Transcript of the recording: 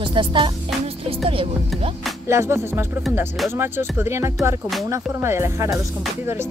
Respuesta está en nuestra historia evolutiva. Las voces más profundas en los machos podrían actuar como una forma de alejar a los competidores.